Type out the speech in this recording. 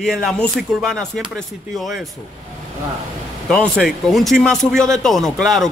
Y en la música urbana siempre existió eso. Entonces, con un chin más subió de tono, claro.